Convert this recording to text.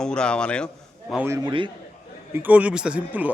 ఊరు రామాలయం, మా ఊరు ఇరుముడి. ఇంకోటి చూపిస్తా సింపుల్గా.